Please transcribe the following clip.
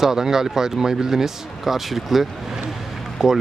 Sahadan galip ayrılmayı bildiniz. Karşılıklı gol.